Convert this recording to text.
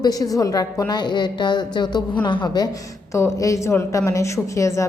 বেশি ঝোল রাখবো না, এটা যেহেতু ভুনা হবে তো এই ঝোলটা মানে শুকিয়ে যাবে।